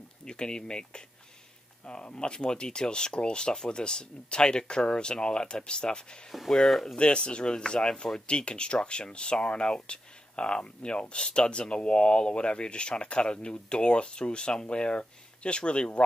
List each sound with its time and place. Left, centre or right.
0.2 s speech: left
2.1 s speech: left
6.5 s speech: centre
7.0 s speech: left